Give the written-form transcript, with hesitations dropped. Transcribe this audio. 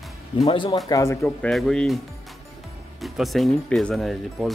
E mais uma casa que eu pego e tá sem limpeza, né? Depois.